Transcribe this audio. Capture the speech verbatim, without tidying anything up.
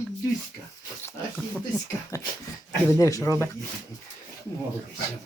Дуська, ах, і Дуська. Диви, диви, що робить. Молодець.